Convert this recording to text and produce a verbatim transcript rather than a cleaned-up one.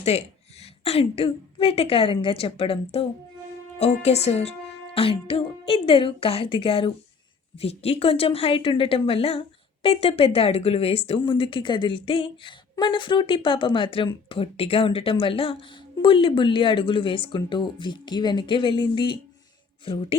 అంతే అంటూ వెటకారంగా చెప్పడంతో ఓకే సార్ అంటూ ఇద్దరు కార్ దిగారు. విక్కీ కొంచెం హైట్ ఉండటం వల్ల పెద్ద పెద్ద అడుగులు వేస్తూ ముందుకి కదిలితే, మన ఫ్రూటీ పాప మాత్రం పొట్టిగా ఉండటం వల్ల బుల్లి బుల్లి అడుగులు వేసుకుంటూ విక్కీ వెనకే వెళ్ళింది. ఫ్రూటీ.